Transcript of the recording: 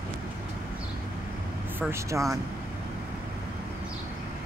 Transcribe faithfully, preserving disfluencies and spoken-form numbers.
First John.